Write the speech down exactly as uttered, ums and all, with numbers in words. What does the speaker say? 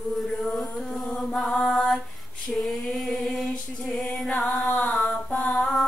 তোমার শেষ যে না।